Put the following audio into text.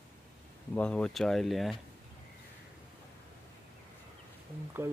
बस वो चाय ले आए। अंकल।